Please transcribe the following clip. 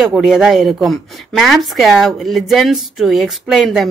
கூடியதா இருக்கும். Maps have legends to explain the